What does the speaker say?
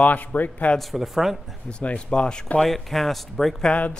Bosch brake pads for the front, these nice Bosch QuietCast brake pads.